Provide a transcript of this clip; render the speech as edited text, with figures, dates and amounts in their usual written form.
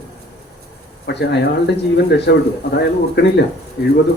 പക്ഷെ അയാളുടെ ജീവൻ രക്ഷപ്പെട്ടു. അത് അയാൾ ഓർക്കണില്ല. 70.